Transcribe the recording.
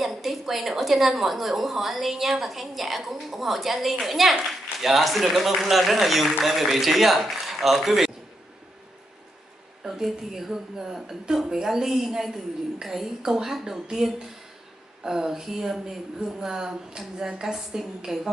Dành tiếp quay nữa, cho nên mọi người ủng hộ Ali nha, và khán giả cũng ủng hộ cho Ali nữa nha. Dạ, xin được cảm ơn Phương Lan rất là nhiều. Mời về vị trí ạ. Quý vị. Đầu tiên thì Hương ấn tượng với Ali ngay từ những cái câu hát đầu tiên khi Hương tham gia casting cái vòng.